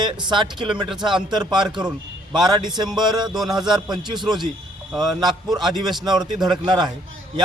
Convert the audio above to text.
60 किलोमीटरचं अंतर पार करून 12 डिसेंबर 2025 रोजी नागपूर अधिवेशनावरती धडकणार आहे. या.